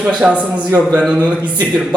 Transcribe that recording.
Şansımız yok, ben onu hissediyorum.